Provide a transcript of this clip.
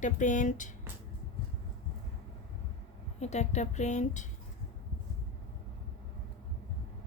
একটা প্রিন্ট, এটা একটা প্রিন্ট।